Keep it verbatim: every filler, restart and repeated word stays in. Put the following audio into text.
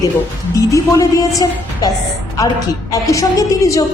দেব, দিদি বলে দিয়েছেন, ব্যাস আর কি। একই সঙ্গে তিনি যোগ।